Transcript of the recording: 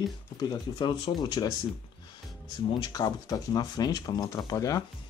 Vou pegar aqui o ferro de solda, vou tirar esse monte de cabo que tá aqui na frente para não atrapalhar.